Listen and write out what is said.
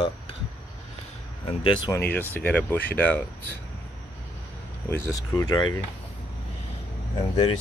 Up. And this one you just gotta push it out with the screwdriver. And there is